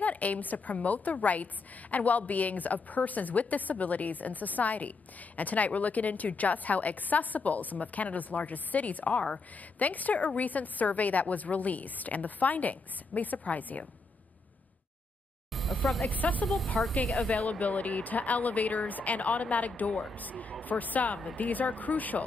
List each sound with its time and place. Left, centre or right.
0.0 s a woman's voice: left
15.5 s speech: centre
16.1 s a woman's voice: left
16.8 s speech: centre
17.3 s a woman's voice: left